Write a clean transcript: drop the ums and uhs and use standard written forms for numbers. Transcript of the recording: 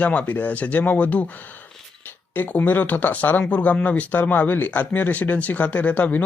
અંજામ આપી રહ્યા છે. જેમાં વધુ એક ઉમેરો થતા સારંગપુર ગામના વિસ્તારમાં આવેલી આત્મીય રેસિડેન્સી ખાતે રહેતા વિનોદ.